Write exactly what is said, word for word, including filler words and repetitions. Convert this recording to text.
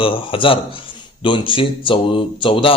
हजार दोनशे चौ चौदा.